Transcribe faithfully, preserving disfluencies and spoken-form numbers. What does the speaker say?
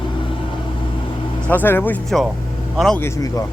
살살 해보십시오. 안 하고 계십니까?